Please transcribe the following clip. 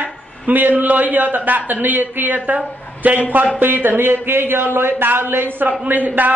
មានលុយយកទៅដាក់ធនាគារទៅ ចេញផុតពីធនាគារយកលុយដើរលេងស្រុកនេះដើរ។